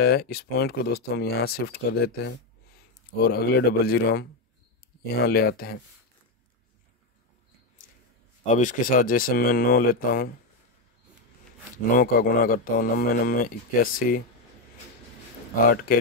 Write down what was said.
है। इस पॉइंट को दोस्तों हम यहाँ शिफ्ट कर देते हैं और अगले 00 हम यहाँ ले आते हैं। अब इसके साथ जैसे मैं 9 लेता हूँ, 9 का गुणा करता हूँ, 90 90 81 8 के।